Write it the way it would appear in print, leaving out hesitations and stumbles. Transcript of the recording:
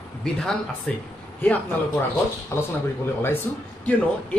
বিধান আছে, সেয়া আপোনালোকৰ আগত আলোচনা কৰিবলৈ ওলাইছোঁ। কিয়নো এই